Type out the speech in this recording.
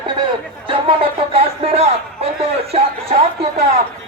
ಜಮ್ಮು ಮತ್ತು ಕಾಶ್ಮೀರ ಒಂದು ಶಾಂತಿಯುತ.